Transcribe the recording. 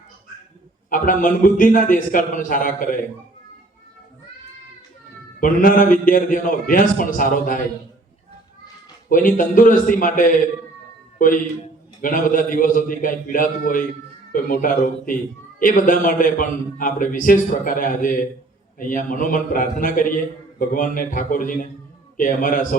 આપણા મનબુદ્ધિના દેશકાળ પણ સારા કરે, ભણનારા વિદ્યાર્થીઓનો અભ્યાસ પણ સારો થાય, કોઈની તંદુરસ્તી માટે કોઈ ઘણા બધા દિવસોથી કાંઈ પીડાતું હોય કોઈ મોટા રોગથી, એ બધા માટે પણ આપણે વિશેષ પ્રકારે આજે અહીંયા મનોમન પ્રાર્થના કરીએ ભગવાનને, ઠાકોરજીને કે અમારા સૌ.